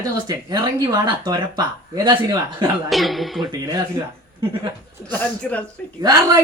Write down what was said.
അടുത്ത ക്വസ്റ്റ്യൻ, ഇറങ്ങി വാടാ തൊരപ്പ, ഏതാ സിനിമ? മൂക്കൂട്ടി, ഏതാ സിനിമ?